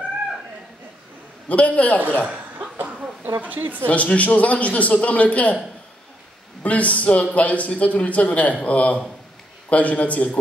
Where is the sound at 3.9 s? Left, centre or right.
Left.